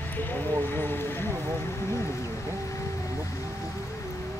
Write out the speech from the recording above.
Dan worden ze zo met die muur natuurlijk, hè.